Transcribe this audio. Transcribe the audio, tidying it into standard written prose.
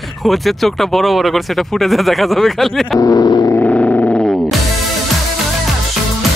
ও যে চোখটা বড় বড় করছে, এটা ফুটে যা দেখা যাবে খালি।